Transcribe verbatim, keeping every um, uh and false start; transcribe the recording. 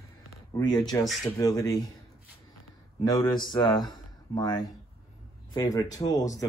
Readjustability. Notice uh, my favorite tools, the